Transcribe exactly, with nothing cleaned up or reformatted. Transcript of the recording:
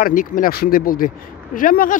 Ник менә шундый булды? Җәмәгать.